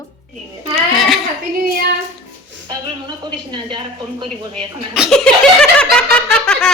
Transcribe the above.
হ্যাঁ, happy new year. তারপরে মনে করিস না যে আর ফোন করিব না এখন।